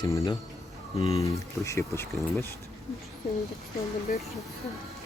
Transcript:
Да? Прищепочками, бачите? Що вони так слабо держаться.